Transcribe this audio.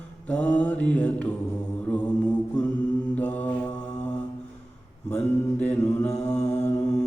ದಾರಿಯ ತೋರೋ ಮುಕುಂದ. ಬಂದೆನು ನಾನು.